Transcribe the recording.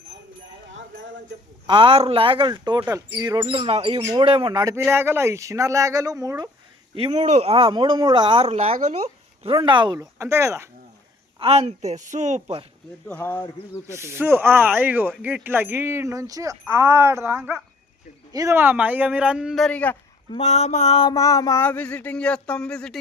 6 లేగలు total. ఈ రెండు ఈ మూడేమో నడిపి లేగలు, ఈ చిన్న లేగలు మూడు, ఈ మూడు, మూడు మూడు ఆరు లేగలు, రెండు ఆవులు, అంతే కదా? అంతే, సూపర్. ఇగో గిట్ల గీ నుంచి ఆడదాకా ఇది మామ. ఇక మీరు అందరు ఇక మామ మామ విజిటింగ్ చేస్తాం, విజిటింగ్.